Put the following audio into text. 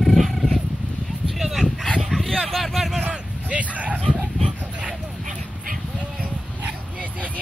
Бар, бар, бар, бар.